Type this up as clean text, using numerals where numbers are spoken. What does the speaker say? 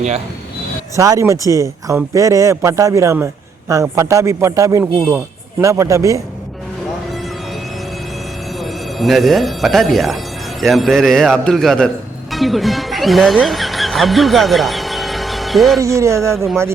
Sorry மச்சி, அவன் பேர் பட்டாபிராமன். நாங்கள் பட்டாபி பட்டாபின்னு கூப்பிடுவோம். என்ன பட்டாபி? என்னது பட்டாபியா? என் பேர் அப்துல் காதர். என்னது அப்துல் காதரா? பேரு கீரு ஏதாவது மாற்றி.